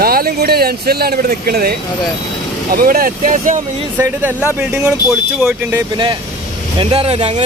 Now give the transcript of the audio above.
നാലും കൂടിയ ജംഗ്ഷനിലാണ് ഇവിടെ നിൽക്കുന്നത്. അപ്പൊ ഇവിടെ അത്യാവശ്യം ഈ സൈഡിലെ എല്ലാ ബിൽഡിങ്ങുകളും പൊളിച്ചു പോയിട്ടുണ്ട്. പിന്നെ എന്താ പറയുക, ഞങ്ങൾ